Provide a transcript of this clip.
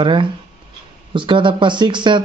है। उसके बाद आपका 6 है।